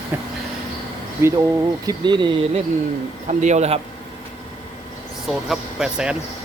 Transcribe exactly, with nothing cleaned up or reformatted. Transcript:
วิดีโอคลิปนี้นี่เล่นคันเดียวเลยครับ โสดครับแปดแสน